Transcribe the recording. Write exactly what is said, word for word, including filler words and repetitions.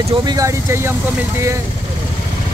जो भी गाड़ी चाहिए हमको मिलती है।